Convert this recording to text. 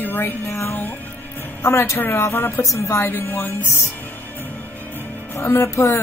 Right now, I'm gonna turn it off. I'm gonna put some vibing ones. I'm gonna put.